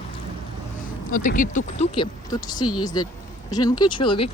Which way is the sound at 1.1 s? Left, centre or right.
Left.